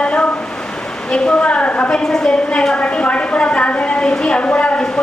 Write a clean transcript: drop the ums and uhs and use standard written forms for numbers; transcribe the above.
ఎక్కువగా అఫెన్సెస్ జరుగుతున్నాయి కాబట్టి వాటికి కూడా ప్రాధాన్యత ఇచ్చి అవి కూడా డిస్పోజ్.